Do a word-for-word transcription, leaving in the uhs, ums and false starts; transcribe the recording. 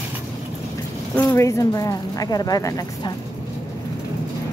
Ooh, Raisin Bran. I gotta buy that next time.